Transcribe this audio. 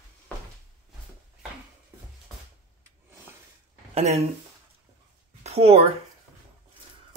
And then pour.